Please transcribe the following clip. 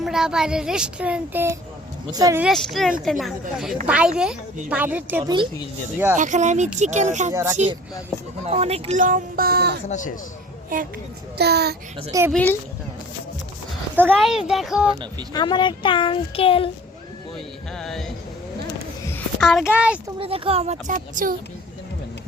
আমরা বাইরে রেস্টুরেন্টে, সরি রেস্টুরেন্টে না, বাইরে বাইরে টেবিল। এখন আমি চিকেন খাচ্ছি। অনেক লম্বা একটা টেবিল। তো গাইস দেখো আমার একটা আঙ্কেল। আর গাইস তোমরা দেখো আমার চাচু।